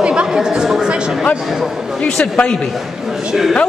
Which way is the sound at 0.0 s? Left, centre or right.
Right.